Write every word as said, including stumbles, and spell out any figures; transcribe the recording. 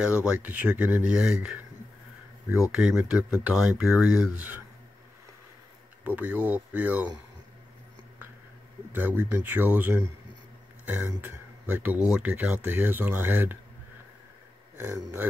Like the chicken and the egg. We all came at different time periods, but we all feel that we've been chosen, and like the Lord can count the hairs on our head. And I